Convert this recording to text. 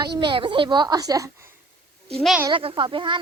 เอาอีแม่ไปใส่บ่จ้ะ อีแม่แล้วก็ขอไปหา